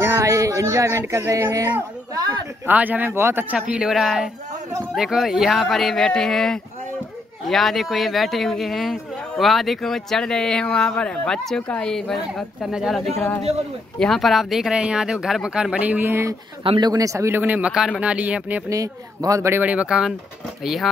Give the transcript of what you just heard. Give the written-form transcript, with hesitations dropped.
यहाँ ये एंजॉयमेंट कर रहे हैं। आज हमें बहुत अच्छा फील हो रहा है। देखो यहाँ पर ये बैठे हैं, यहाँ देखो ये बैठे हुए हैं, वहाँ देखो वो चढ़ रहे हैं। वहाँ पर बच्चों का ये बहुत अच्छा नज़ारा दिख रहा है। यहाँ पर आप देख रहे हैं, यहाँ देखो घर मकान बने हुए हैं। हम लोगों ने, सभी लोगों ने मकान बना लिए हैं अपने अपने, बहुत बड़े बड़े मकान। यहाँ।